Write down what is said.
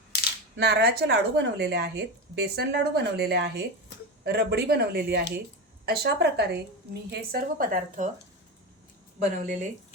नारळाचे लाडू बनवलेले आहेत, बेसन लाडू बनवलेले आहे, रबडी बनवलेली आहे. अशा प्रकारे मी हे सर्व पदार्थ बनवलेले.